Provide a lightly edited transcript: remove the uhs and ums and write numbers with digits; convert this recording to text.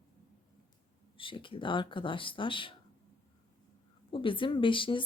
Bu şekilde arkadaşlar. Bu bizim 5.